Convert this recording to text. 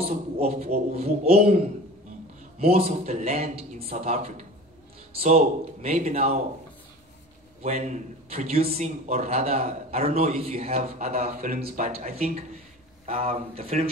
Who own most of the land in South Africa. So maybe now when producing, or rather, I don't know if you have other films, but I think the film.